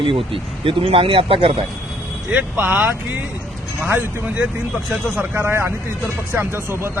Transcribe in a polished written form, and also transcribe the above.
होती, ते तुम्ही मागणी आता करताय. एक पहा की महायुती म्हणजे तीन पक्षाचं सरकार आहे आणि ते इतर पक्ष आमच्या सोबत.